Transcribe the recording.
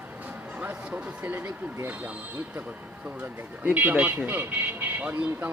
আমার ছোট ছেলেটা একটু দেখে, আমার মিথ্যা কথা, ছোটটা দেখে। একটু দেখে। ওর ইনকাম।